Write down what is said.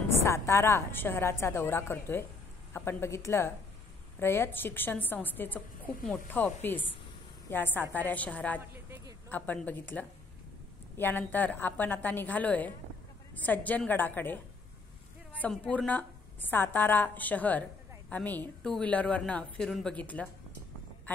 सातारा शहराचा दौरा करतोय. आपण बघितलं रयत शिक्षण संस्थेचं खूप मोठं ऑफिस या सातारा शहरात आपण बघितलं. यानंतर आपण आता निघालोय सज्जनगडाकडे. संपूर्ण सातारा शहर आम्ही टू व्हीलरवरनं फिरून बघितलं.